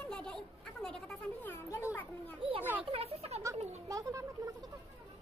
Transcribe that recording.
Nggak ada apa, nggak ada kata sandungnya. Dia lupa temennya. Iya, malah itu malah susah kayak begitu mendingan. Beresin rambut mau masuk itu.